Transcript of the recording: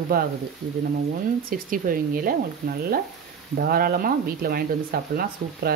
ரூபாய் ஆகுது. இது நம்ம 165 உங்களுக்கு நல்லா தாராளமாக வீட்டில் வாங்கிட்டு வந்து சாப்பிட்லாம். சூப்பராக.